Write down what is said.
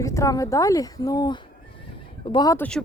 Вітрами далі, ну багато чого.